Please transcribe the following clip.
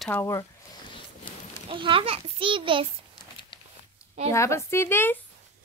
Tower. I haven't seen this. You haven't seen this?